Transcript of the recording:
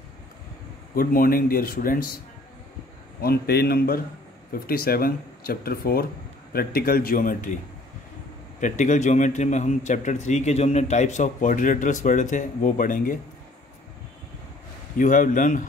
Good morning dear students. On page number 57 chapter 4 practical geometry. Practical geometry में हम chapter 3 के जो हमने types of quadrilaterals पढ़े थे वो पढ़ेंगे। You have learn.